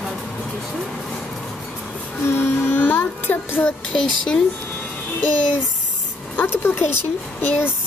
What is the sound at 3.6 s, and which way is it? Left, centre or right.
Speech, centre.